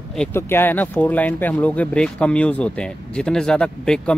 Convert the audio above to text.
एक तो क्या है ना, 4 लाइन पे हम लोगों के ब्रेक कम यूज़ होते हैं, जितने ज़्यादा ब्रेक कम।